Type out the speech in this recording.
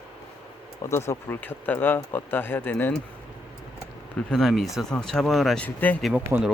뻗어서 불을 켰다가 껐다 해야 되는 불편함이 있어서 차박을 하실 때 리모컨으로.